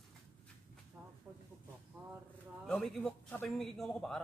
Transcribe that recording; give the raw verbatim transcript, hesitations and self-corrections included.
Siapa sing kebakaran? Lho iki mbok sampe iki ngomong kebakaran.